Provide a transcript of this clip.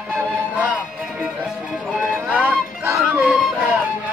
Kita.